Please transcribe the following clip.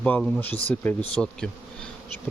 Бали на 65%.